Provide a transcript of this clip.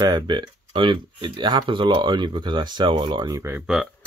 Fair bit. Only it happens a lot only because I sell a lot on eBay, but